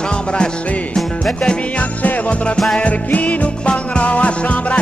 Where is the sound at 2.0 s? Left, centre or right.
Left.